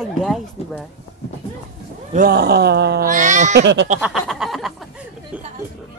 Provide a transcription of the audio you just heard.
Guys, di ba? Wow!